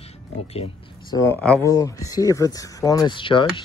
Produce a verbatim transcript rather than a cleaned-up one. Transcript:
Okay, so I will see if its phone is charged.